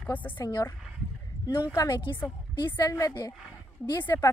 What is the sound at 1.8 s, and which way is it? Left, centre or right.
Speech, left.